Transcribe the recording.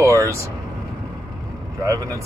Driving in